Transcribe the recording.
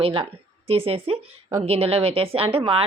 ఇలా తీసేసి ఒక గిన్నెలో పెట్టేసి, అంటే.